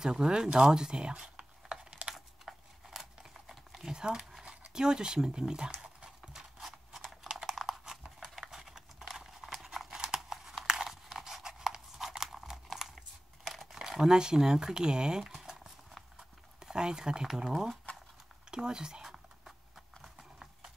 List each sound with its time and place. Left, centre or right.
0.0 s speech: centre
1.3 s computer keyboard: right
2.1 s a sound: centre
6.3 s a sound: centre
7.4 s clip-clop: centre
11.4 s a sound: centre
13.5 s crumpling: centre
13.8 s speech: centre
15.3 s a sound: centre
16.5 s speech: centre
17.5 s speech: centre
18.5 s speech: centre
20.0 s clip-clop: centre